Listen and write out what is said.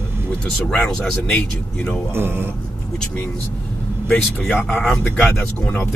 With the Serranos as an agent, you know, which means basically I'm the guy that's going out there.